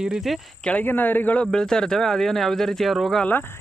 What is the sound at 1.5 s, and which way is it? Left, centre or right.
Speech, centre.